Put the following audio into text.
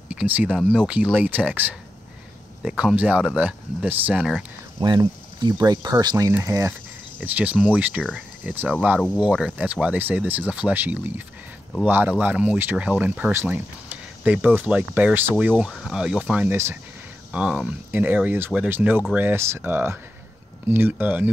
You can see the milky latex that comes out of the center. When you break purslane in half, it's just moisture. It's a lot of water. That's why they say this is a fleshy leaf. A lot of moisture held in purslane. They both like bare soil. You'll find this in areas where there's no grass,